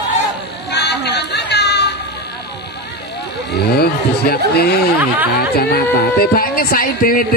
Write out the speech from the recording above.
Yo, disiap nih kacamata. Tebaknya saya dewe.